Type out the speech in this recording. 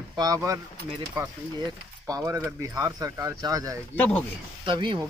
Power मेरे पास नहीं है। पावर अगर बिहार सरकार चाह जाएगी तब होगी, तभी होगी।